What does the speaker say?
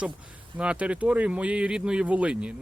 На територію моєї рідної Волині.